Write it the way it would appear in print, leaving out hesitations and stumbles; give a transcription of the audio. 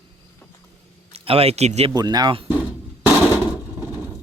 เอาไว้กินเจ๊บุญเอา